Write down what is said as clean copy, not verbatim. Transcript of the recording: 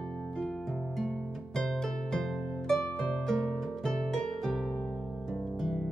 (no speech)